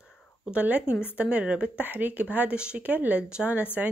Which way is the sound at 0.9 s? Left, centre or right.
Left.